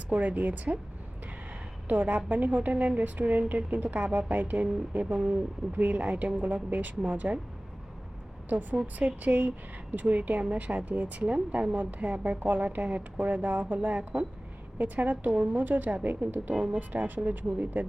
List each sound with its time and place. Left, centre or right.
0.1 s speech: right
1.9 s a woman's voice: right
9.0 s a woman's voice: right
11.7 s a woman's voice: right